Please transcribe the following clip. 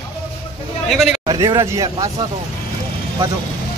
अरे देवराज जी है, पास तो पाछो।